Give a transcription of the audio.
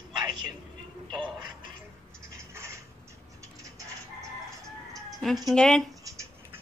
I can talk. Garen.